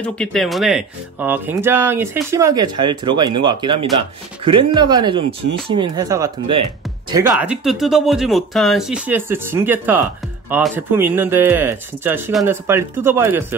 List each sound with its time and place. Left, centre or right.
0.0 s speech: centre